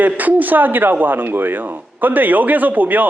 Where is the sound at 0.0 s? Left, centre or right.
Right.